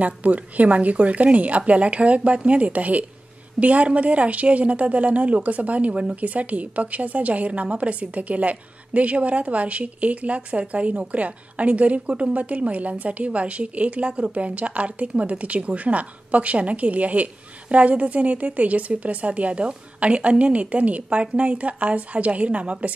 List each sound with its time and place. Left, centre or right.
0.0 s a woman's voice: right